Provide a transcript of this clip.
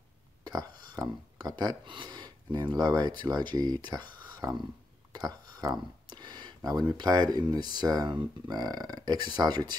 Tacham. Got that? And then low A to low G, tacham, tacham. Now when we play it in this exercise routine,